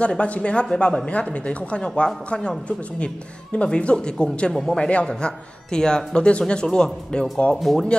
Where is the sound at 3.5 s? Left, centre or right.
Left.